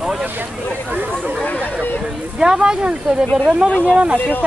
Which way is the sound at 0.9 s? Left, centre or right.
Right.